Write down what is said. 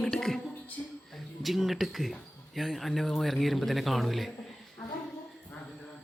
ഇങ്ങോട്ടേക്ക് ജിങ്ങട്ടേക്ക്. ഞാൻ അന്നെ ഇറങ്ങി വരുമ്പോൾ തന്നെ കാണൂലേ?